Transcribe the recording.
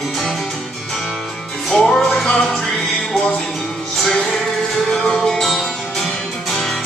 Before the country was in sale.